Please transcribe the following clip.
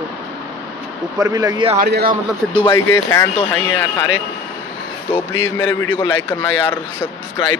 ऊपर भी लगी है हर जगह, मतलब सिद्धू भाई के फैन तो हैं ही हैं यार सारे। तो प्लीज़ मेरे वीडियो को लाइक करना यार, सब्सक्राइब।